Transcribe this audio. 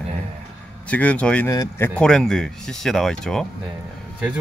네. 지금 저희는 에코랜드 CC에 나와 있죠. 네. 제주.